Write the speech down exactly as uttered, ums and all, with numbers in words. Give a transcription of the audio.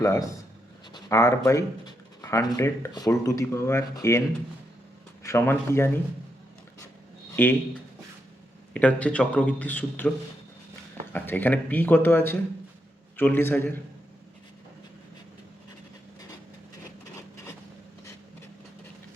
Plus R by hundred whole to the power N সমান কি জানি? এ। এটা হচ্ছে চক্রবৃদ্ধির সূত্র। আচ্ছা, এখানে পি কত আছে? চল্লিশ হাজার।